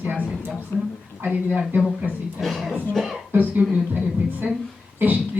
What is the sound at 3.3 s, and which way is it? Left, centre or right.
A woman's voice, right.